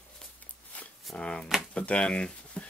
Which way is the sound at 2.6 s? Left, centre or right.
Left.